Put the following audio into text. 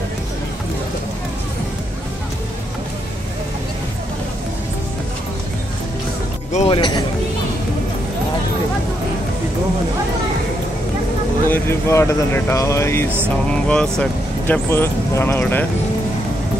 ഒരുപാട് തന്നെ കേട്ടോ ഈ സംഭവ സെറ്റപ്പ് ഇതാണ് ഇവിടെ.